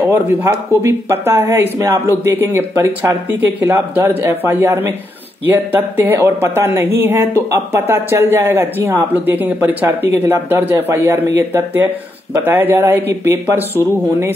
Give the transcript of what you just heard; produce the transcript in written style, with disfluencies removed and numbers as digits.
और विभाग को भी पता है। इसमें आप लोग देखेंगे परीक्षार्थी के खिलाफ दर्ज एफआईआर में यह तथ्य है और पता नहीं है तो अब पता चल जाएगा। जी हां, आप लोग देखेंगे परीक्षार्थी के खिलाफ दर्ज एफआईआर में यह तथ्य है। बताया जा रहा है कि पेपर शुरू होने